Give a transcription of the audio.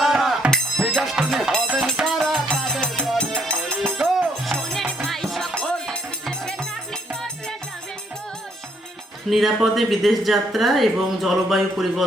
বিদেশ হবেন যারা তাদের তরে বলি গো। শোনেন ভাই সকলে, বিদেশে চাকরি করতে যাবেন গো, শোনেন। নিরাপদে বিদেশ যাত্রা এবং জলবায়ু পরিবর্তন।